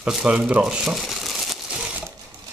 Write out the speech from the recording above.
Aspetta il grosso.